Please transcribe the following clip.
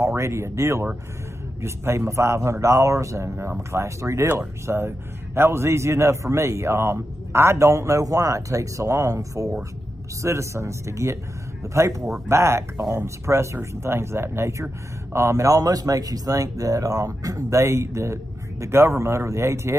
Already a dealer, just paid my $500 and I'm a Class 3 dealer. So that was easy enough for me. I don't know why it takes so long for citizens to get the paperwork back on suppressors and things of that nature. It almost makes you think that the government or the ATF.